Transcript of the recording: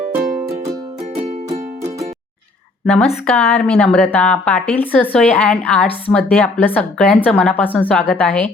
नमस्कार, मी नम्रता पाटील रसोई अँड आर्ट्समध्ये आपलं सगळ्यांचं मनापासून स्वागत आहे.